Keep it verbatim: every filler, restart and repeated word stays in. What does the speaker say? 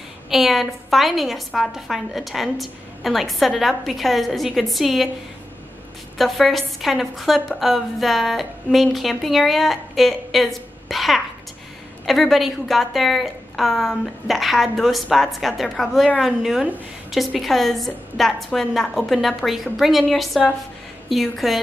And finding a spot to find a tent and like set it up, because as you could see, the first kind of clip of the main camping area, it is packed. Everybody who got there um, that had those spots got there probably around noon, just because that's when that opened up where you could bring in your stuff, you could